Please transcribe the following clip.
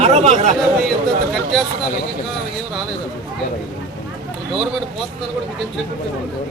ఎంత కట్ చేస్తున్నా మీకు ఇంకా ఏం రాలేదు. అసలు గవర్నమెంట్ పోతుందని కూడా మీకు ఏం చెప్పి.